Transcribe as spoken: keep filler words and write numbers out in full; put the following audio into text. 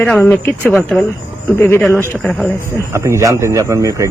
আমার মেয়ে কিচ্ছু বলতে পারে না, বেবিটা নষ্ট করে ফেলাইছে। আপনি কি জানতেন যে আপনার মেয়ে?